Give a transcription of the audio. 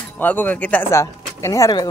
Wa ko kakita sa. Kanihari.